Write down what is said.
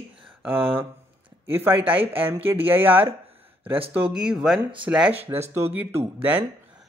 If I type mkdir Rastogi 1 slash Rastogi 2, then